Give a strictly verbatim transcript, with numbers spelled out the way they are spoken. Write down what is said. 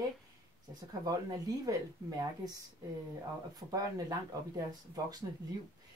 Så, så kan volden alligevel mærkes øh, og for børnene langt op i deres voksne liv.